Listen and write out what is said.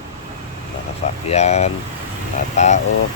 Na sasakyan, na tao.